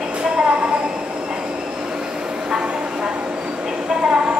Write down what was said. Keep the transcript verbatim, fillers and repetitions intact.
列車から離れてください。発車します。列車から離